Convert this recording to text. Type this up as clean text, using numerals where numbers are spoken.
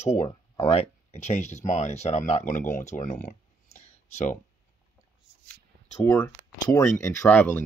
Tour, all right, and changed his mind and said, I'm not going to go on tour no more. So, touring and traveling.